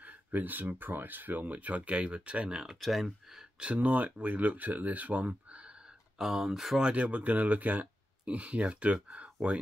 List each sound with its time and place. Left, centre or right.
0.0 s speech: right; by 2.8 s centre
2.8 s speech: centre
3.5 s speech: right
6.1 s speech: centre
6.8 s speech: right